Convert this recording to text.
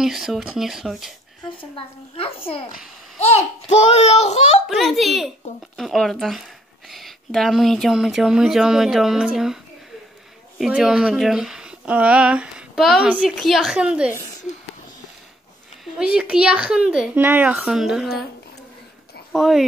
Не суть, не суть. Bu nədir? Oradan. Да, мы идем, идем, идем, идем, идем. Идем, идем. Aa, Bax, Uzik yaxındır. Uzik yaxındır. Nə yaxındır? Oy.